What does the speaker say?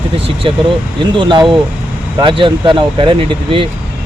ಅತಿಥಿ ಶಿಕ್ಷಕರು ಇಂದು ನಾವು ರಾಜ್ಯಾದ್ಯಂತ ನಾವು ಕರೆ ನೀಡಿದ್ವಿ.